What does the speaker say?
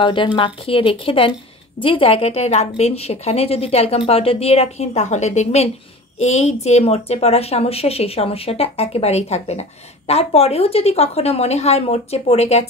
Powder মাখিয়ে রেখে দেন, যে জায়গাটায় রাখবেন সেখানে যদি ট্যালকাম পাউডার দিয়ে রাখেন তাহলে দেখবেন এই যে মরচে পড়ার সমস্যা, সেই সমস্যাটা একেবারেই থাকবে না। তারপরেও যদি কখনো মনে হয় মরচে পড়ে গেছে,